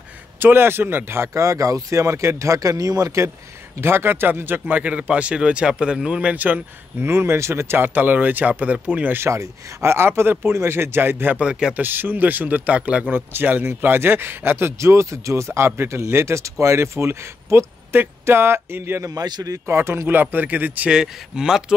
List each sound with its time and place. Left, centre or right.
0.4 s speech: right
3.8 s speech: right; by 6.3 s centre
6.3 s speech: right
7.1 s speech: right
9.2 s speech: right
11.3 s speech: centre
11.7 s speech: right
13.1 s speech: right
14.8 s speech: right
19.0 s a man's voice: right
19.7 s speech: right
20.9 s speech: centre